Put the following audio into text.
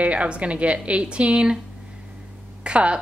I was gonna get 18 cups.